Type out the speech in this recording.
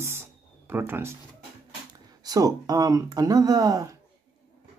Protons. So another